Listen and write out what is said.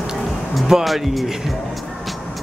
Body.